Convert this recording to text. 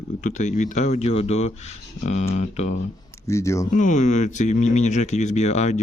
Тут від аудіо до то, Відео. Ну, ці міні-джеки USB.